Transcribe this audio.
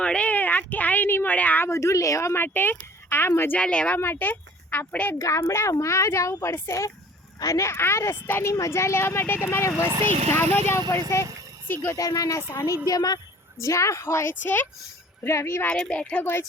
મળે, આ ક્યાંય નહીં મળે. આ બધું લેવા માટે, આ મજા લેવા માટે આપણે ગામડામાં જ આવવું પડશે અને આ રસ્તાની મજા લેવા માટે તમારે વસઈ ધામ જ આવવું પડશે, સિગોતરમાના સાનિધ્યમાં, જ્યાં હોય છે રવિવારે બેઠક હોય છે.